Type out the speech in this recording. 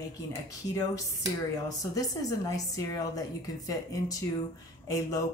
Making a keto cereal. So this is a nice cereal that you can fit into a low